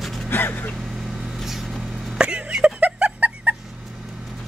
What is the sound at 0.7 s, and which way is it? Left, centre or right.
Vehicle, centre.